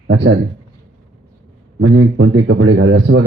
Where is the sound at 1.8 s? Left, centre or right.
Right.